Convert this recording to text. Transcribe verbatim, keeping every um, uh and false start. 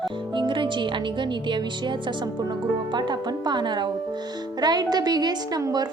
इंग्रजी आणि गणित या विषयाचा संपूर्ण गृहपाठ आपण पाहणार आहोत. Write the biggest number.